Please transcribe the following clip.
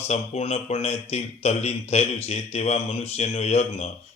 સંપૂર્ણપણે તલ્લીન થયેલું છે તેવા મનુષ્યનો યજ્ઞ.